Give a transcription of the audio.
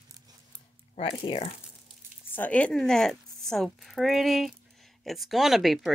Right here. So isn't that so pretty? It's going to be pretty.